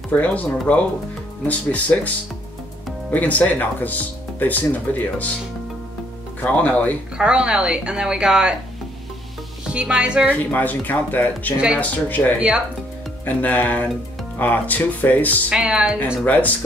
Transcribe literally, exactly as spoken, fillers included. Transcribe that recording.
Grails in a row, and this will be six. We can say it now because they've seen the videos. Carl and Ellie. Carl and Ellie. And then we got Heat Miser. Heat Miser, you can count that. Jam Master Jay. Yep. And then uh, Two-Face. And, and Red Skull.